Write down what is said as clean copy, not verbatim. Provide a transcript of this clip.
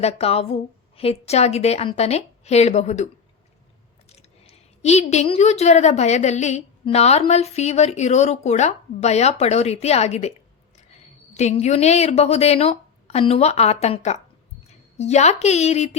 ಕಾವು ಹೆಚ್ಚಾಗಿದೆ ಅಂತಲೇ ಹೇಳಬಹುದು. ಈ ಡೆಂಗ್ಯೂ ಜ್ವರದ ಭಯದಲ್ಲಿ ನಾರ್ಮಲ್ ಫೀವರ್ ಇರೋರು ಕೂಡ ಭಯ ಪಡೋ ರೀತಿ ಆಗಿದೆ. ಡೆಂಗ್ಯೂನೇ ಇರಬಹುದೇನೋ ಅನ್ನುವ ಆತಂಕ. ಯಾಕೆ ಈ ರೀತಿ?